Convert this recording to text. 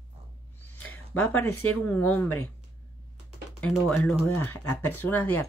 Va a aparecer un hombre en las personas de